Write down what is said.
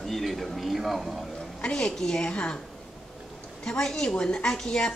伊个就迷茫啊。啊，你会记得哈？台湾艺文爱去遐。